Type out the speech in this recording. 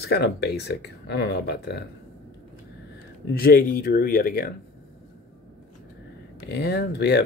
It's kind of basic. I don't know about that. JD Drew yet again. And we have